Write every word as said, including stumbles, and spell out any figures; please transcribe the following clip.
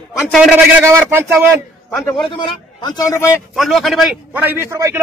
पंचावन्न रुपये किलो गवार, पंचावन्न पंचावन्न बोला तुम्हाला पंचावन्न रुपये. पण लोखंडी बाई बोला वीस रुपये किलो.